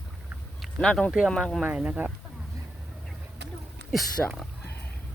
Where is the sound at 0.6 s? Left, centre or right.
Centre.